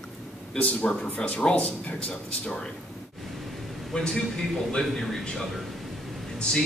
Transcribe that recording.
This is where Professor Olson picks up the story. When two people live near each other and see